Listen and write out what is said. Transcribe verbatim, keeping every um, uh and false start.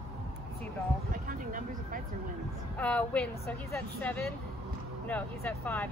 Achieved all. Am I counting numbers of fights or wins? Uh, wins. So he's at seven. No, he's at five.